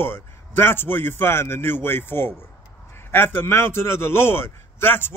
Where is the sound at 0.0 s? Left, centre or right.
Left.